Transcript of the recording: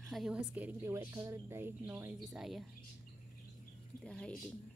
I was getting the white color dye. No, it is Ayah. They're hiding.